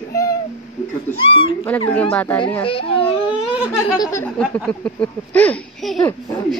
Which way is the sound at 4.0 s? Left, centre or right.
Centre.